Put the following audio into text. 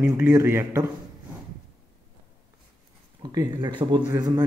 Nuclear reactor. Okay, let's suppose this is my